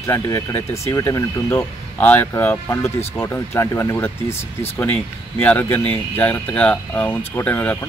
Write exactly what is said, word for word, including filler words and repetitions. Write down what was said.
ఇట్లాంటివి ఎక్కడైతే C vitamin ఉంటుందో ఆ యొక్క పండ్లు తీసుకోవటం, ఇట్లాంటివన్నీ కూడా తీసి తీసుకొని మీ ఆరోగ్యాన్ని జాగ్రత్తగా ఉంచుకోవటమే కాకుండా.